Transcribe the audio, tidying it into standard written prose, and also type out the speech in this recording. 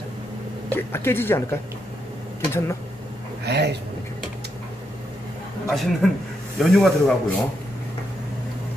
깨지지 않을까요? 괜찮나? 에이, 좀 이렇게. 맛있는 연유가 들어가고요.